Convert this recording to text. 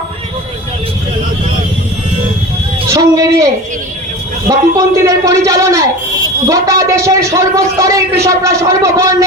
সঙ্গে নিয়ে বামপন্থীদের পরিচালনায় গোটা দেশের সর্বস্তরের কৃষকরা, সর্ববর্ণের।